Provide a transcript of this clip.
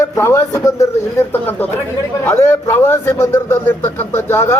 ಪ್ರವಾಸಿ ಮಂದಿರದ ಇಲ್ಲಿರ್ತಕ್ಕಂಥದ್ದು, ಹಳೆ ಪ್ರವಾಸಿ ಮಂದಿರದಲ್ಲಿರ್ತಕ್ಕಂಥ ಜಾಗ.